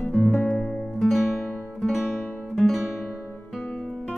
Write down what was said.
(no speech)